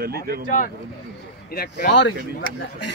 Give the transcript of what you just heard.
Bir dakika. Bağırın şimdi.